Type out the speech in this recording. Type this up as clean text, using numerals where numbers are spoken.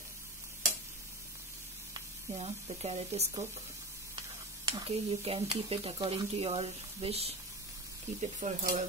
Yeah, the carrot is cooked. Okay, you can keep it according to your wish. Keep it for however.